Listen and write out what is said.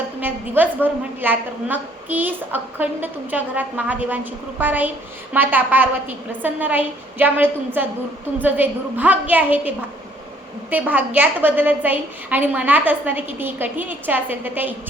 तुम्ही आज दिवसभर म्हटला तर नक्कीच अखंड तुमच्या घरात महादेवांची कृपा राहील, माता पार्वती प्रसन्न राहील, ज्यामुळे तुमचं जे दुर्भाग्य आहे ते भाग्यात बदलत जाईल आणि मनात असणारी कितीही कठीण इच्छा असेल तर त्या इच्छा.